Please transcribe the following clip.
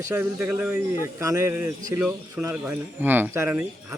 বলতে গেলে ওই কানের ছিল সোনার গয়না, হ্যাঁ। চারানি।